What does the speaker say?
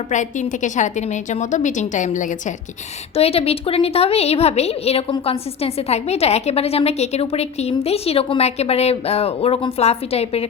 প্রায় 3 থেকে 3.5 মিনিটের মতো বিটিং টাইম লেগেছে আর কি। তো এটা বিট করে নিতে হবে এইভাবেই, এরকম কনসিস্টেন্সি থাকবে। এটা একেবারে যে আমরা কেকের উপরে ক্রিম দিই সেরকম একেবারে ওরকম ফ্লাফি টাইপের।